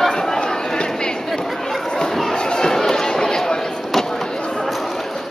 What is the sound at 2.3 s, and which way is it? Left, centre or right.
Chatter, left.